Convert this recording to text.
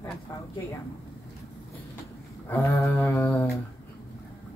Pen Pal, JM. Ah.